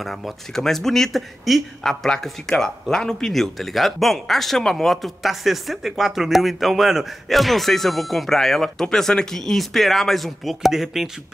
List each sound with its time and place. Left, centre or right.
0.0 s speech: centre